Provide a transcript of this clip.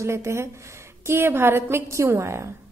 लेते हैं कि ये भारत में क्यों आया।